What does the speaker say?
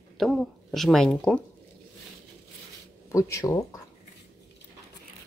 Тому жменьку, пучок.